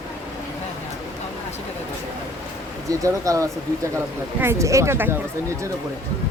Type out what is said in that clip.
যেটারও colour আছে, দুইটা colour থাকবে। এই যে এটা দেখেন। নেটের উপরে।